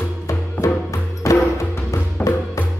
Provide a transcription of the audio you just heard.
(no speech)